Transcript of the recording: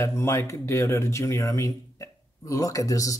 Mike Deodato Jr. I mean, look at this. It's